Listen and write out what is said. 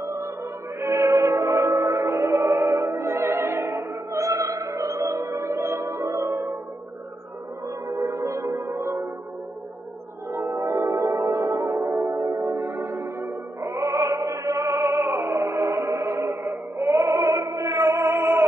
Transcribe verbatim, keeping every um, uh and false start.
Io guarderò forte. Andiamo, andiamo.